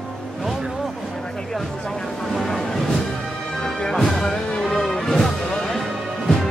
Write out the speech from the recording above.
No, no.